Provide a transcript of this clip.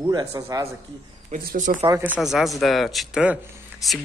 Essas asas aqui. Muitas pessoas falam que essas asas da Titan